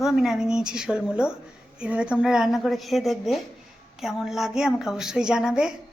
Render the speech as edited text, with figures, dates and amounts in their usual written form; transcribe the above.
আমি নামিয়ে নিয়েছি শোলমূলো। এভাবে তোমরা রান্না করে খেয়ে দেখবে কেমন লাগে, আমাকে অবশ্যই জানাবে।